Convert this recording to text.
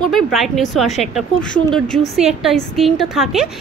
করবে, ব্রাইটনেসও আসে, একটা খুব সুন্দর জুসি একটা স্কিনটা থাকে।